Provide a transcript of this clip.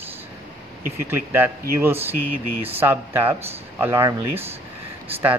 If you click that, you will see the sub tabs, alarm list, status.